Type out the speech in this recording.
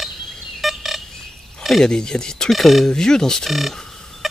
Oh, il y a des trucs vieux dans cette...